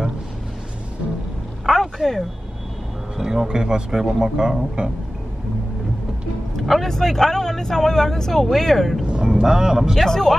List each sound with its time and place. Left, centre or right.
1.7 s a sound: centre
3.2 s speech: centre
6.5 s a sound: centre
6.9 s speech: centre
9.2 s speech: centre
10.0 s speech: centre